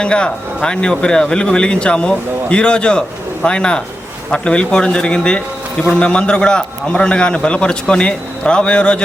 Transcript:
ఆయన్ని ఒక వెలుగు వెలిగించాము. ఈరోజు ఆయన అట్లా వెళ్ళిపోవడం జరిగింది. ఇప్పుడు మేమందరూ కూడా అమరన్న గారిని బలపరుచుకొని రాబోయే రోజు.